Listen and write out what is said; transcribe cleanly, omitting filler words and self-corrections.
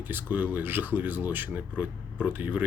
Які скоїли жахливі злочини проти євреїв.